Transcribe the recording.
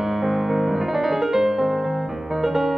(no speech)